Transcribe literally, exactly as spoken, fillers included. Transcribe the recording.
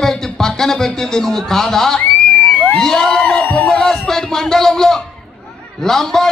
పెట్టి పక్కన పెట్టింది నువ్వు కాదా? ఇవాళ మా బొమ్మరాజ్పేట మండలంలో లంబా.